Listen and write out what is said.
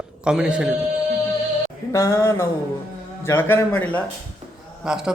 Combination ಇದು. ಇನ್ನು ನಾವು ಜಳಕನೇ ಮಾಡಿಲ್ಲ, ನಾಷ್ಟ.